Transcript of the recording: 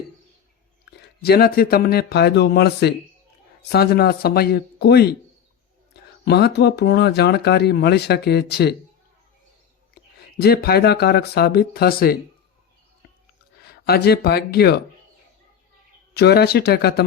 જેનાથી તમને ફાયદો મળશે. સાંજના સમયે કોઈ મહત્વપૂર્ણ જાણકારી મળી શકે છે, જે ફાયદાકારક સાબિત થશે. આજે ભાગ્ય 84%.